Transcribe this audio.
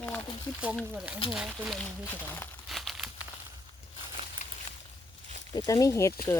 เป็นขี้ปมอยู่เลยโอ้โหเป็นอะไรอยู่ที่ไหน เป็นตามีเห็ดเกิด